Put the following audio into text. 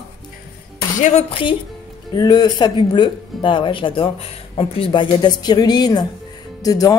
J'ai repris le Fabubleu. Bah ouais, je l'adore. En plus, bah, il y a de la spiruline dedans.